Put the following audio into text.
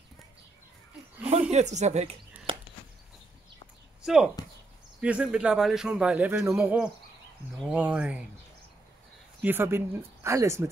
Und jetzt ist er weg. So, wir sind mittlerweile schon bei Level Nummer 9. Wir verbinden alles mit.